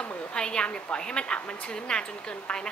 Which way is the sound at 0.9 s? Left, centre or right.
Left.